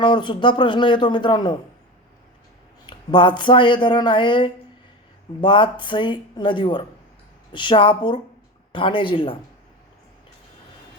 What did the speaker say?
सुद्धा प्रश्न येतो मित्रांनो. भातसा हे धरण आहे भातसई नदीवर, शहापूर, ठाणे जिल्हा.